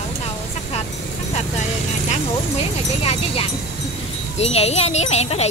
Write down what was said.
Bắt đầu sắc thịt rồi chả ngủ miếng rồi chỉ ra chứ dặn. Chị nghĩ nếu mà em có thời